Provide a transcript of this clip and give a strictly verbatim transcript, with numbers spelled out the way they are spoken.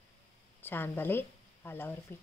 Chandbali, all our people.